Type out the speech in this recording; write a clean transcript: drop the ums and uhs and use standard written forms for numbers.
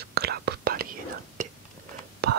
クラブパリへだって。